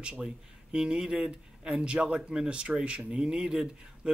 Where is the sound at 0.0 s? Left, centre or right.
Right.